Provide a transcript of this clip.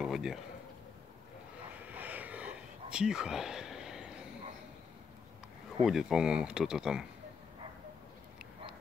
В воде. Тихо. Ходит, по-моему, кто-то там.